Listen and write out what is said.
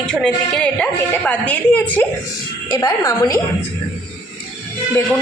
পিছনের দিকের এটা কেটে বাদ দিয়ে দিয়েছি। এবার মামুনি বেগুন।